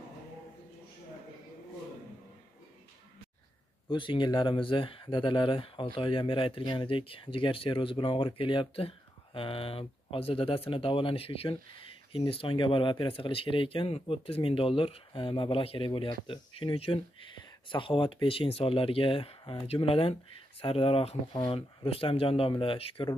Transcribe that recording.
Bu singillarimizni dadalari 6 oydan beri aytilganidek jigar sirrozi bilan og'rib kelyapti. Hozir dadasini davolanishi uchun Hindistonga borib operatsiya qilish kerak ekan, 30 ming dollar mablag' kerak bo'lyapti. Shuning uchun saxovatpesha insonlarga, jumladan Sardor Rahimxon, Rustamjon domla, Shukur.